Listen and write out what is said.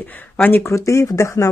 Они крутые, вдохновляют.